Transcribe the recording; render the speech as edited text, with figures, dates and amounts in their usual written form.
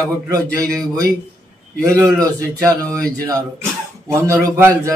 1లో జైలుకి పోయి ఏలూరులో శిక్ష అనుభవించినారు. 100 రూపాయలు.